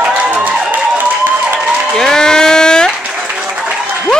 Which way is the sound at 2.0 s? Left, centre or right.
Centre.